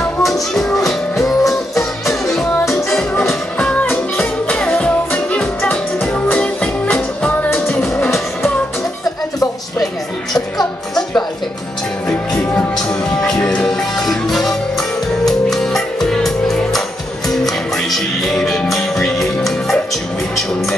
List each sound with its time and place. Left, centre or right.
0.2 s music: centre
4.6 s music: centre
6.2 s music: left
7.5 s music: centre
13.2 s music: centre